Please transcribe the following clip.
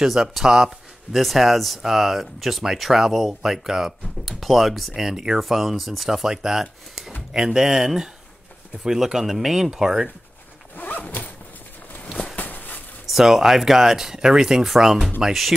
Up top, this has just my travel, like plugs and earphones and stuff like that. And then if we look on the main part, so I've got everything from my shoe.